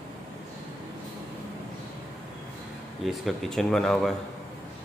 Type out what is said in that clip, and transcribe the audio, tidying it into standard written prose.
ये इसका किचन बना हुआ है।